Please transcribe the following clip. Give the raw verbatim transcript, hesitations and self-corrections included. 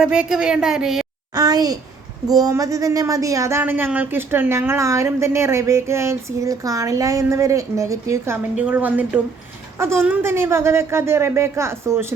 Rebecca വേണ്ട, ആയി ഗോമതി തന്നെ മതി, അതാണ് ഞങ്ങൾക്കിഷ്ടം, ഞങ്ങൾ ആരും തന്നെ റബേക്കയായി സീരിയൽ കാണില്ല എന്ന് വരെ നെഗറ്റീവ് കമൻറ്റുകൾ വന്നിട്ടും അതൊന്നും തന്നെ വകവെക്കാതെ റബേക്ക സോഷ്യൽ.